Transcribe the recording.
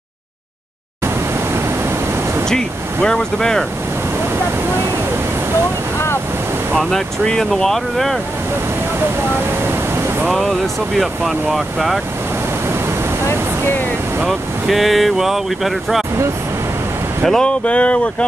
So, gee, where was the bear? On that tree. It's going up. On that tree in the water there? Yeah, the tree on the water. Oh, this will be a fun walk back. I'm scared. Okay, well, we better try. This. Hello, bear, we're coming.